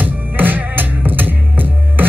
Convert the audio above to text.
(no speech)